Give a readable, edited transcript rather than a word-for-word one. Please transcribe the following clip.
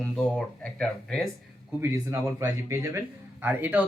সুন্দর একটা ড্রেস, খুবই রিজনেবল প্রাইসে পেয়ে যাবেন। আর এটা।